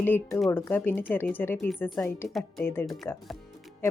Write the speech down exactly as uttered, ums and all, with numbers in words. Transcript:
ഇട്ട് കൊടുക്കുക. പിന്നെ ചെറിയ ചെറിയ പീസസ് ആയിട്ട് കട്ട് ചെയ്തെടുക്കുക.